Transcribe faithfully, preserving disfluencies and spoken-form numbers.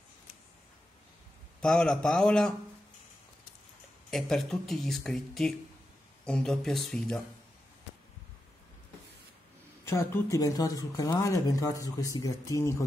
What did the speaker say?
Paola Paola e per tutti gli iscritti un doppia sfida. Ciao a tutti, bentornati sul canale, bentornati su questi grattini con